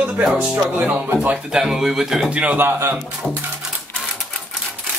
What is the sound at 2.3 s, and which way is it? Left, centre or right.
Speech, right.